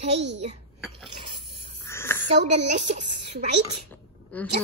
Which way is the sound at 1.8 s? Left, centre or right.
Centre.